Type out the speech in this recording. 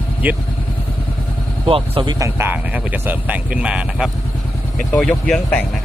ยึด พวกสวิตช์ต่างๆนะครับผมจะเสริมแต่งขึ้นมานะครับ เป็นตัวยกเยื้องแต่งนะ